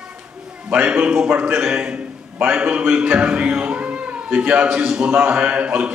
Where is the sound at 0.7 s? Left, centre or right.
Right.